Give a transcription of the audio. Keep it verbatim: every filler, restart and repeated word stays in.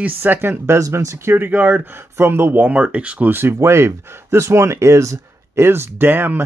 Second Bespin security guard from the Walmart exclusive wave. This one is Isdam.